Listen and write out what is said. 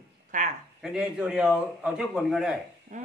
ค่ะ แค่นี้ตัวเดียวเอาเทียบบนก็ได้